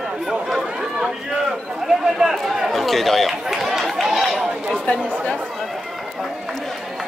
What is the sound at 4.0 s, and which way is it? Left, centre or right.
Run, centre.